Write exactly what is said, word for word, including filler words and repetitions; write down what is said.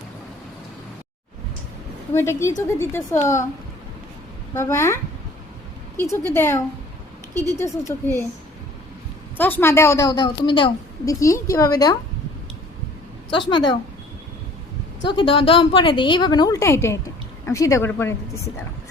তুমি এটা কি চোখে দিতেছ বাবা? কি চোখে দাও? কি দিতেছ চোখে? চশমা দাও, দাও, দাও, তুমি দাও দেখি কিভাবে দাও। চশমা দাও, চোখে দাও, দাও, পরে দিই। এইভাবে না, উল্টা এটা এটা আমি সিধা করে পরে দিতেছি, দাঁড়াও।